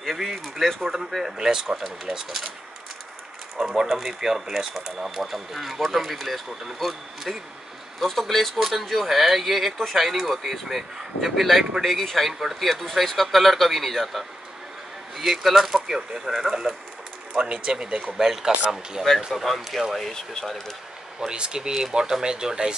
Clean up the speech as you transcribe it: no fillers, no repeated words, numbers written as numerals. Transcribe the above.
ये भी glace cotton पे है। Glace cotton, glace cotton. और बॉटम भी pure glace cotton. आप बॉटम देखिए, बॉटम भी ग्लेस कॉटन को देखिए दोस्तों। ग्लेस कॉटन जो है ये एक तो शाइनिंग होती है इसमें, जब भी लाइट पड़ेगी शाइन पड़ती है। दूसरा इसका कलर कभी नहीं जाता, ये कलर पक्के होते हैं सर, है ना? कलर। और नीचे भी देखो बेल्ट का काम किया, बेल्ट का काम किया हुआ है इस पे सारे पे। और इसकी भी बॉटम है जो 250।